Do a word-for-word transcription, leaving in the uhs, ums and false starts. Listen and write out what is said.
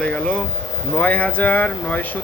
গেল নয় হাজার নয়শো।